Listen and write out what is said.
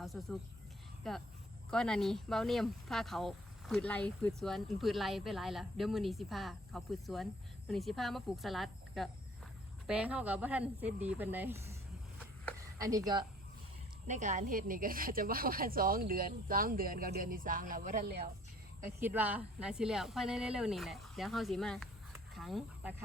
าวสุก ก็ก่อนหน้านี้เบ้าเนียมพาเขาพืชไร่พืชสวนพืชไร่ไปหลายแล้วเดี๋ยวมื้อนี้สิพาเขาพืชสวนมื้อนี้สิพามาปลูกสลัดก็ แปลงเฮาก็บ่ทันเสร็จดีปานใด อันนี้ก็ ในการเฮ็ดนี่ก็น่าจะประมาณ2 เดือน3 เดือนกับเดือนที่3แล้วบ่ทันแล้วก็คิดว่าน่าสิแล้วภายในเร็วๆนี้แหละเดี๋ยวเฮาสิมา ขังตะ